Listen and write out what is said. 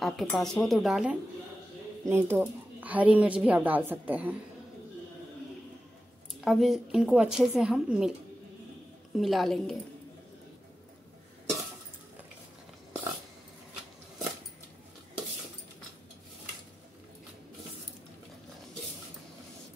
आपके पास हो तो डालें, नहीं तो हरी मिर्च भी आप डाल सकते हैं। अब इनको अच्छे से हम मिला लेंगे।